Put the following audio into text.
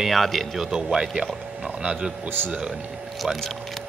压点就都歪掉了，哦，那就不适合你观察。